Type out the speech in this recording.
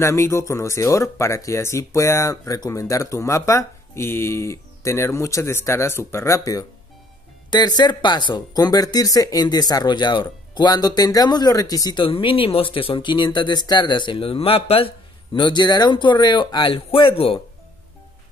Amigo conocedor para que así pueda recomendar tu mapa y tener muchas descargas súper rápido. Tercer paso, convertirse en desarrollador. Cuando tengamos los requisitos mínimos, que son 500 descargas en los mapas, nos llegará un correo al juego.